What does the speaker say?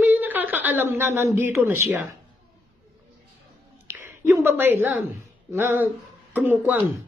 May nakakaalam na nandito na siya. Yung babae lang na kumukuan.